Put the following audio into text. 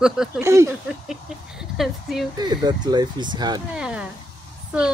Hey, that life is hard. Yeah. So.